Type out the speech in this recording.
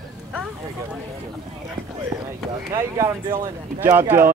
There you go. Now you got him, Dylan. Good job, Dylan.